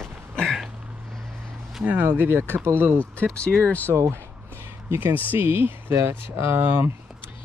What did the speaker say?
And I'll give you a couple little tips here. So you can see that.